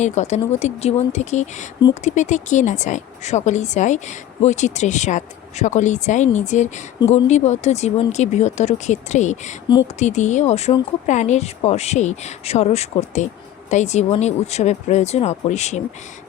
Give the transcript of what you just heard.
গতানুগতিক জীবন থেকে মুক্তি পেতে কে না চায়? সকলেই চায় বৈচিত্র্যের স্বাদ, সকলেই চায় নিজের গণ্ডিবদ্ধ জীবনকে বৃহত্তর ক্ষেত্রে মুক্তি দিয়ে অসংখ্য প্রাণের স্পর্শেই সরস করতে। তাই জীবনে উৎসবের প্রয়োজন অপরিসীম।